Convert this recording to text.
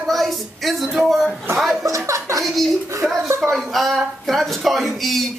Rice, Isadore, Ivan, Iggy. Can I just call you I? Can I just call you E?